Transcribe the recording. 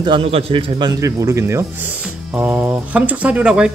단어가 제일 잘 맞는지를 모르겠네요. 함축사료라고.